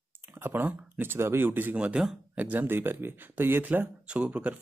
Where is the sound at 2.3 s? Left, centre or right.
Right.